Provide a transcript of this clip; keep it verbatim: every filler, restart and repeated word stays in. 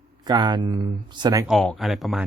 การแสดงออกอะไรประมาณ